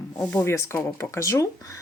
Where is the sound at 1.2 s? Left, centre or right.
Left.